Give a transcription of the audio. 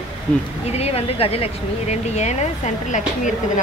இதுலேயே வந்து கஜலட்சுமி, 2 ஏனை சென்ட்ரல் லக்ஷ்மி இருக்குது.